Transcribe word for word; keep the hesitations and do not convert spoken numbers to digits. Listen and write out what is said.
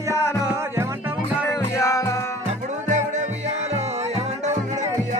ఉయ్యాలో ఏమంట ఉన్నాడే ఉయ్యాలో. అప్పుడు దేవుడే ఉయ్యాలో ఏమంట ఉన్నాడే.